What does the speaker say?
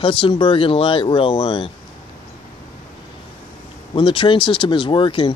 Hudson-Bergen light rail line. When the train system is working,